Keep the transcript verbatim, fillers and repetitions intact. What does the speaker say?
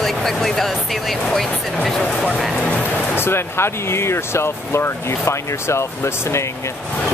Really quickly the salient points in a visual format. So then how do you yourself learn? Do you find yourself listening?